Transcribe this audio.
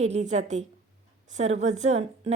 केली जाते. सर्वजण.